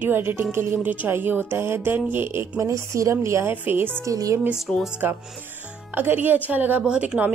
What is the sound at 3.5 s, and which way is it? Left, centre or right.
Speech, right.